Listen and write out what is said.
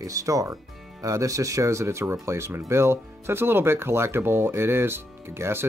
A star. This just shows that it's a replacement bill, so it's a little bit collectible. It is, I guess.